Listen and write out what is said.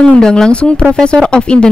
Mengundang langsung Professor of.